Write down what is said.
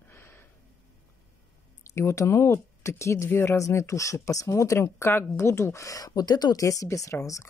И вот оно вот такие две разные туши. Посмотрим, как буду. Вот это вот я себе сразу.